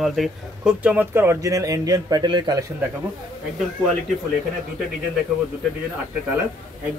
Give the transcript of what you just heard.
থেকে খুব চমৎকার অরিজিনাল ইন্ডিয়ান প্যাটেলের কালেকশন দেখাবো, একদম কোয়ালিটি ফুল। এখানে দুটো ডিজাইন দেখাবো, দুটো ডিজাইন 8টা কালার।